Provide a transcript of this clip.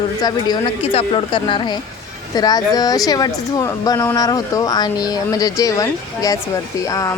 Video नक्कीच upload करणार आहे. तर आज शेवटचंच बनवणार होतो आणि म्हणजे जेवण गॅसवरती.